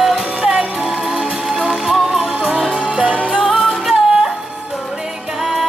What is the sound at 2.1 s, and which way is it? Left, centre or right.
Music, centre.